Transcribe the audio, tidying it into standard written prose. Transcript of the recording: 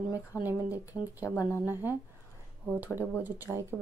में खाने में देखेंगे क्या बनाना है। और थोड़े बहुत जो चाय के।